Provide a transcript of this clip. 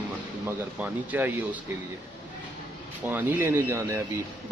मगर पानी चाहिए उसके लिए, पानी लेने जाना है अभी।